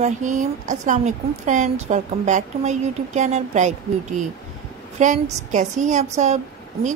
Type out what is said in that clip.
रहीम। अस्सलाम वालेकुम friends, welcome back to my YouTube channel Bright Beauty. Friends, कैसी हैं आप सब? उम्मीद।